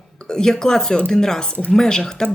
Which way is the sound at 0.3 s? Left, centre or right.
Centre.